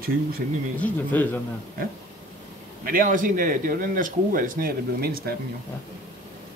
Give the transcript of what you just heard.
20 cm. Jeg synes, det er fedt sådan her. Ja. Men det er også en af, det er jo den der skruevalsnær, der blev mindst af dem jo. Ja.